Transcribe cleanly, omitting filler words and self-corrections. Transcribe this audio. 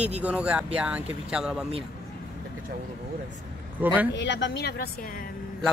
Dicono che abbia anche picchiato la bambina. Perché ci ha avuto paura. Come? E la bambina però si è... La